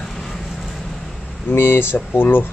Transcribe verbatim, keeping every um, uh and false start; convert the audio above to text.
Mi sepuluh.